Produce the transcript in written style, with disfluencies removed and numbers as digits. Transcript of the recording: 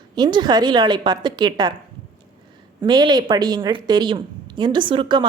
என்று ஹரிலாலை பார்த்து கேட்டார். மேலே படியுங்கள் தெரியும் என்று சுருக்கமாக.